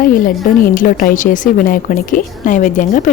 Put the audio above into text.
ఈ లడ్డూని ఇంట్లో ట్రై చేసి వినాయకునికి నైవేద్యంగా.